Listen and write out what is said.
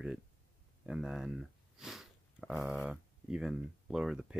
It and then even lower the pitch.